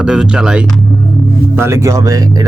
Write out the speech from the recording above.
চালাই তাহলে কি হবে, এটা।